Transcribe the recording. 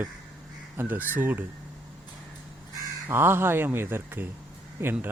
அந்த சூடு. ஆகாயம் எதற்கு என்றால்.